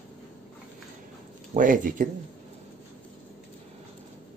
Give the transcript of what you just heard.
وادي كده.